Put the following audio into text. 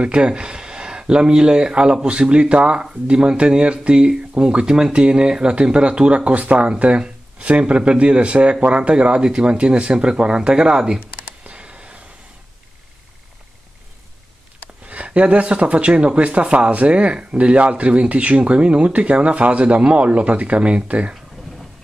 Perché la Miele ha la possibilità di mantenerti, comunque ti mantiene la temperatura costante, sempre per dire se è 40 gradi ti mantiene sempre 40 gradi. E adesso sta facendo questa fase degli altri 25 minuti, che è una fase da mollo praticamente.